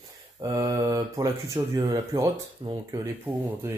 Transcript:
Pour la culture de la pleurote, donc les pots ont